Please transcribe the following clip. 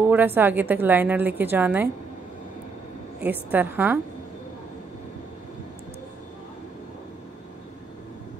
थोड़ा सा आगे तक लाइनर लेके जाना है इस तरह।